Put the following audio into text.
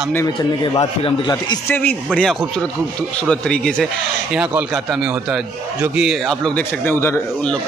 सामने में चलने के बाद फिर हम दिखलाते हैं इससे भी बढ़िया खूबसूरत खूबसूरत तरीके से यहाँ कोलकाता में होता है, जो कि आप लोग देख सकते हैं। उधर उन लोग।